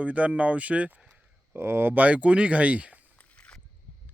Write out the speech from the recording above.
कविता नाव शे बायकोनी घाई.